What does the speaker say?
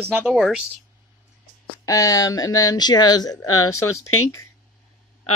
It's not the worst. And then she has, so it's pink.